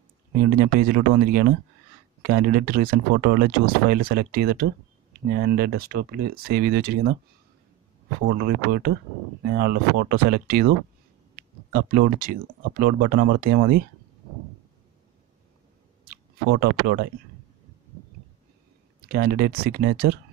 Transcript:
വീണ്ടും ഞാൻ പേജിലോട്ട് വന്നിരിക്കുകയാണ്. Candidate recent ഫോട്ടോയിലെ choose file select ചെയ്തിട്ട് ഞാൻ എന്റെ ഡെസ്ക്ടോപ്പിൽ സേവ് ചെയ്ത് വെച്ചിരിക്കുന്ന ഫോൾഡറിൽ പോയിട്ട് ഞാൻ ആളുടെ ഫോട്ടോ സെലക്ട് ചെയ്തു, അപ്ലോഡ് ചെയ്തു. അപ്ലോഡ് ബട്ടൺ അമർത്തിയാൽ മതി, ഫോട്ടോ അപ്ലോഡായി. Candidate signature.